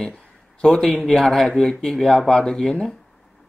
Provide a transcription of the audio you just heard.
සෝත ඉන්ද්‍රිය හරහා ඇතිවෙච්ච ව්‍යාපාද කියන.